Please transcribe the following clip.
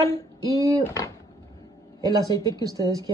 Y el aceite que ustedes quieran.